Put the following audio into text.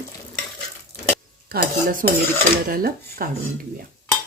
काजूला सोनेरी कलर आला, काढून घेऊया.